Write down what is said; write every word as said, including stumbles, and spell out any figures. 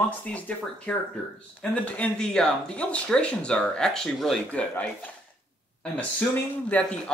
Amongst these different characters. And the, and the, um, the illustrations are actually really good. I, I'm assuming that the